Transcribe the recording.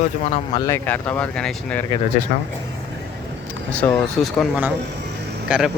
రోజు మనం మళ్ళీ ఖైరతాబాద్ గణేష్ దగ్గరికి అయితే వచ్చేసినాం. సో చూసుకొని మనం కర్రె.